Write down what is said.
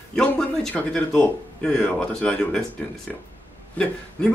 4分の1欠けてると、いやいや私大丈夫ですって言うんですよ。で、2分